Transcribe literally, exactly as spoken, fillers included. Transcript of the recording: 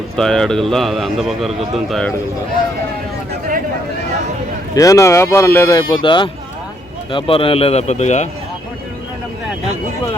தாயாடுகள் தான் அது. அந்த பக்கம் இருக்கிறதும் தாயாடுகள் தான். ఏనా వ్యాపారం లేదా అయిపోద్దా? వ్యాపారం ఏం లేదా పెద్దగా?